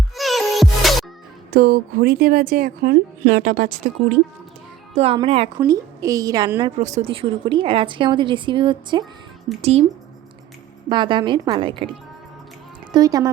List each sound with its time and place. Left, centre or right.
0.2 s music: centre
1.5 s a woman's voice: right
4.9 s a woman's voice: right
6.7 s a woman's voice: right
10.8 s a woman's voice: centre
12.9 s a woman's voice: centre